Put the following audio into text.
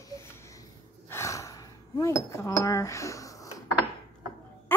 Oh my god.